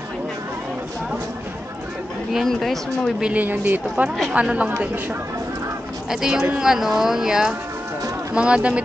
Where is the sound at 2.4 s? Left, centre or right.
Centre.